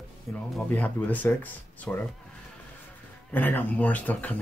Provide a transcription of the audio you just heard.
You know, I'll be happy with a 6, sort of. And I got more stuff coming.